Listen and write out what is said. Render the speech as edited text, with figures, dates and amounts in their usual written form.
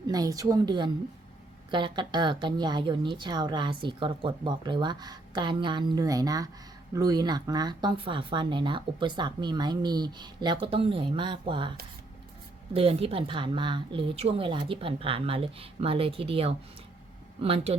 ในช่วงเดือน กันยายนนี้ชาวราศีกรกฎบอกเลยว่า การงานเหนื่อยนะ ลุยหนักนะ ต้องฝ่าฟันหน่อยนะ อุปสรรคมีไหมมี แล้วก็ต้องเหนื่อยมากกว่า เดือนที่ผ่านๆมา หรือช่วงเวลาที่ผ่านๆมาเลยทีเดียว มันจน